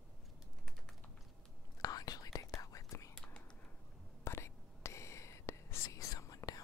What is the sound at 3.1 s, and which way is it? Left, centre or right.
Whispering, centre.